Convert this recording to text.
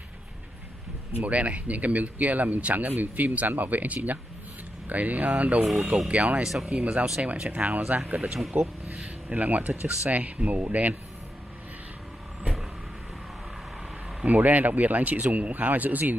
Màu đen này, những cái miếng kia là mình trắng, cái miếng phim dán bảo vệ anh chị nhé. Cái đầu cầu kéo này sau khi mà giao xe bạn sẽ tháo nó ra, cất ở trong cốp. Đây là ngoại thất chiếc xe màu đen. Màu đen này đặc biệt là anh chị dùng cũng khá là giữ gìn.